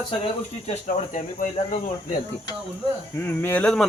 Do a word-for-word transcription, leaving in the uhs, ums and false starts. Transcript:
सगळ्या गोष्टी चेष्टा वाटते. मी पहिल्यांदाच ओळखली ती. मेलच म्हणा.